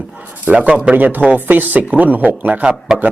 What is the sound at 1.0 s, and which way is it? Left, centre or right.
A man's voice, right.